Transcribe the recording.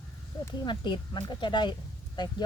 เพื่อที่มันติดมันก็จะได้แตกย